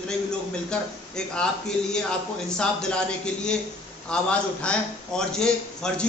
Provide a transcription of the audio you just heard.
भी लोग मिलकर एक आपके लिए, आपको इंसाफ दिलाने के लिए आवाज़ उठाएं और ये फर्जी।